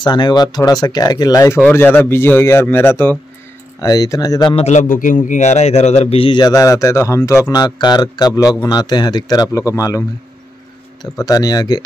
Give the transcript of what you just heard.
आने के बाद थोड़ा सा क्या है कि लाइफ और ज़्यादा बिजी हो गया और मेरा तो इतना ज़्यादा मतलब बुकिंग वुकिंग आ रहा है, इधर उधर बिजी ज़्यादा रहता है। तो हम तो अपना कार का ब्लॉग बनाते हैं अधिकतर, आप लोग को मालूम है। तो पता नहीं आगे।